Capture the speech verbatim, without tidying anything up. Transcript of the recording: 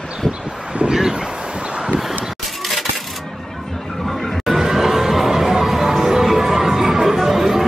Yeah.